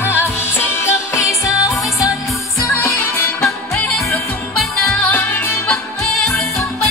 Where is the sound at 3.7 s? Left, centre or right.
Centre.